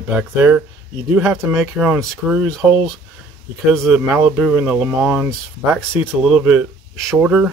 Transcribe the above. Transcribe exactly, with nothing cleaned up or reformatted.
Back there, you do have to make your own screws holes because the Malibu and the Le Mans back seat's a little bit shorter.